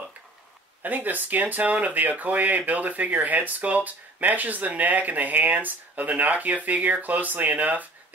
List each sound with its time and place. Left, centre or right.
0.8 s speech: right